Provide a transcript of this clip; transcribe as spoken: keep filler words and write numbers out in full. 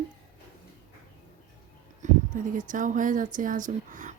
তো এদিকে চাও হয়ে যাচ্ছে। আজ।